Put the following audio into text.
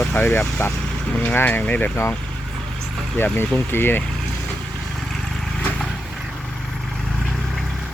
ถไถแบบตัดมันง่ายอย่างนี้เลยน้อง แบบมีปุ้งกีนี่